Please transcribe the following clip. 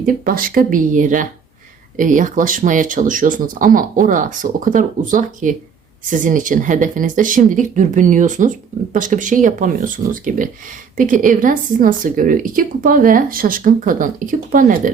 Gidip başka bir yere yaklaşmaya çalışıyorsunuz ama orası o kadar uzak ki sizin için hedefinizde şimdilik dürbünlüyorsunuz. Başka bir şey yapamıyorsunuz gibi. Peki evren sizi nasıl görüyor? İki kupa ve şaşkın kadın. İki kupa nedir?